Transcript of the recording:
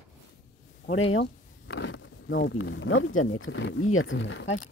これよ。のびのびちゃんね、ちょっとね、いいやつね。はい。